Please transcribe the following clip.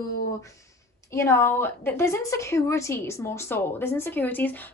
You know, there's insecurities more so. There's insecurities.